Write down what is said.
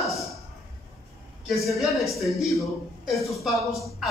Que se habían extendido estos pagos.